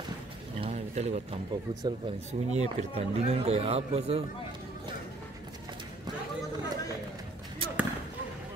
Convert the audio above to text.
Ya, beta lewat tampa futsal paling sunyi, pertandingan kaya apa sa.